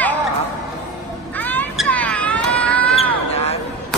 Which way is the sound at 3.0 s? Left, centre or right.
Centre.